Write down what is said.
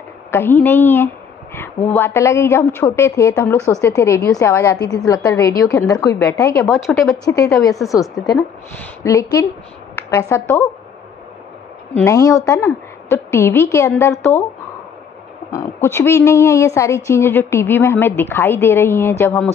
कहीं नहीं है। वो बात अलग है, जब हम छोटे थे तो हम लोग सोचते थे रेडियो से आवाज़ आती थी तो लगता है रेडियो के अंदर कोई बैठा है क्या, बहुत छोटे बच्चे थे तब ऐसे सोचते थे ना, लेकिन ऐसा तो नहीं होता ना। तो टीवी के अंदर तो कुछ भी नहीं है। ये सारी चीज़ें जो टीवी में हमें दिखाई दे रही हैं, जब हम।